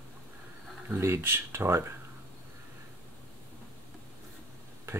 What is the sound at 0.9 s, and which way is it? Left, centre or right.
Speech, right.